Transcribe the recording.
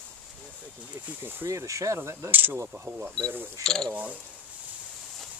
If you can create a shadow, that does show up a whole lot better with a shadow on it.